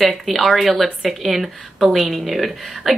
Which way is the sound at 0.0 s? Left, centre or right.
Centre.